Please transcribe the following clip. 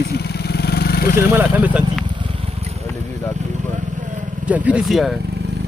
Ici. Prochainement, là, tu vas me sentir. Tiens, vite ici.